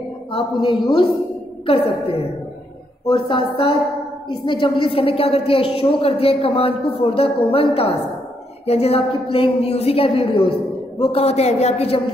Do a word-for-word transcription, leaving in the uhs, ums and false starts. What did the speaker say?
आप उन्हें यूज़ कर सकते हैं। और साथ साथ इसमें जंप लिस्ट हमें क्या करती है, शो करती है कमांड को for the common task, यानी जैसे आपकी प्लेइंग म्यूजिक या वीडियोस वो कहाँ होते हैं, आपकी जंप।